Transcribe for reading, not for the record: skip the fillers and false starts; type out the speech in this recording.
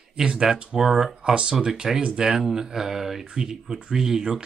If that were also the case, then it really would really look